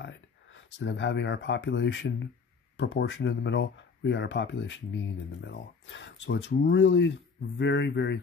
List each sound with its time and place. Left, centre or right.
0.0 s speech: left